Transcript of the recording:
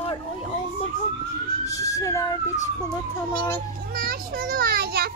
Ay Allah'ım. Şişelerde çikolatalar. Marshmallow alacağız.